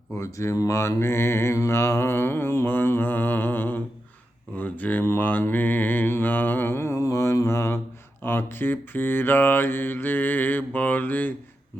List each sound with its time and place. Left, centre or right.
0.2 s speech: left
0.8 s mantra: left